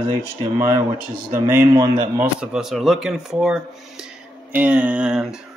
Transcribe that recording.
HDMI, which is the main one that most of us are looking for. And